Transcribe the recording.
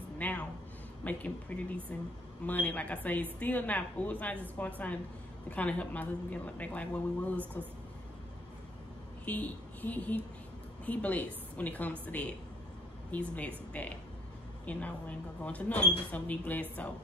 Now, making pretty decent money. Like I say, it's still not full time, just part time to kind of help my husband get back like where we was, because he blessed when it comes to that. He's blessed with that. You know, we ain't gonna go into numbers or something. He blessed, so.